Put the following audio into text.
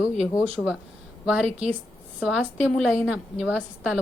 యెహోషువ వారికి స్వాస్థ్యములైన నివాస.